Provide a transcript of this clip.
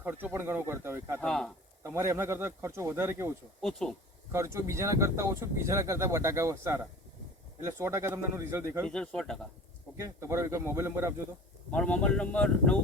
ખર્ચો પણ ઘણો કરતા હોય ખાતરમાં. તમારે એમના કરતા ખર્ચો વધારે કે ઓછો? ઓછું. ખર્ચો બીજાના કરતા ઓછો, બીજાના કરતા બટાકા સારા. એટલે 100% તમને એનું રિઝલ્ટ દેખાયું? રિઝલ્ટ 100%. ઓકે, તમારો એક મોબાઈલ નંબર આપજો તો. મારો મોબાઈલ નંબર 9.